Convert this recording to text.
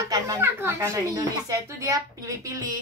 Makanan Indonesia itu dia pilih-pilih.